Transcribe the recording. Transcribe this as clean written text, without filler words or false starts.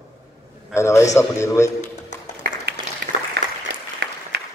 ఆయన వయసు అప్పుడు 20.